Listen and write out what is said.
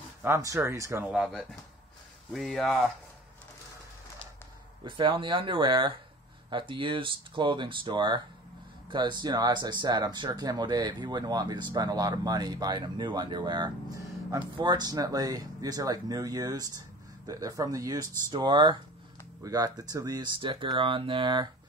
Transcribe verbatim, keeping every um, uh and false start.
I'm sure he's gonna love it. We, uh, we found the underwear at the used clothing store because, you know, as I said, I'm sure Camo Dave, he wouldn't want me to spend a lot of money buying him new underwear. Unfortunately, these are like new used. They're from the used store. We got the Tilly's sticker on there.